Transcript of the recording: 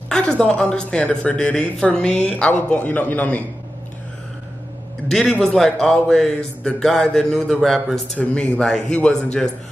I just don't understand it for Diddy. For me, I was born, you know me. Diddy was like always the guy that knew the rappers to me. Like, he wasn't just,